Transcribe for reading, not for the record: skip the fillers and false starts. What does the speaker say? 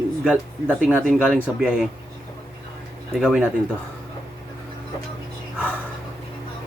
Dating natin galing sa biyahe, ay gawin natin to.